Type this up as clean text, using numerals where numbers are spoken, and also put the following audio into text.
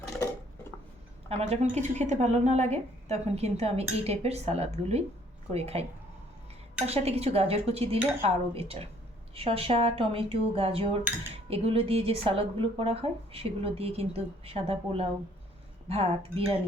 আমার যখন কিছু খেতে ভালো না লাগে তখন কিন্তু আমি এই টাইপের সালাদগুলোই করে খাই। তার সাথে কিছু গাজর কুচি দিলে আরও বেটার। শসা, টমেটো, গাজর এগুলো দিয়ে যে সালাদগুলো করা হয় সেগুলো দিয়ে কিন্তু সাদা পোলাও, ভাত, বিরিয়ানি।